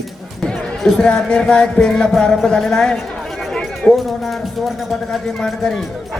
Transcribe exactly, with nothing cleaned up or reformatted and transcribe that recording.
दुसऱ्या निर्णायक फेरीला प्रारंभ झालेला आहे. कोण होणार सुवर्ण पदकाचे मानकरी?